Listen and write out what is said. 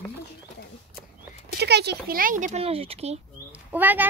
Poczekajcie chwilę, idę po nożyczki. Uwaga,